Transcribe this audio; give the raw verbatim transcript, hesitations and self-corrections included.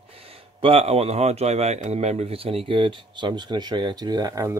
But I want the hard drive out and the memory if it's any good, so I'm just gonna show you how to do that and the